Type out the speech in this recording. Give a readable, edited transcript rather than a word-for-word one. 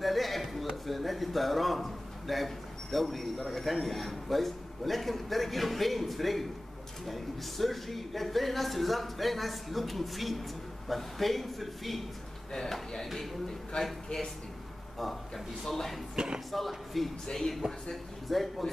ده لعب في نادي الطيران، لعب دوري درجه ثانية يعني كويس، ولكن ابتدى يجيله pains في رجله. يعني بال surgery you get very nice result, very nice looking feet, but painful feet. ده يعني إيه ال kite casting؟ كان بيصلح ال feet. كان بيصلح ال feet. زي ال Ponseti. زي.